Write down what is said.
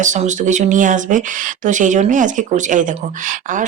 সমস্ত কিছু নিয়ে আসবে, তো সেই জন্যই আজকে করছি। এই দেখো, আর।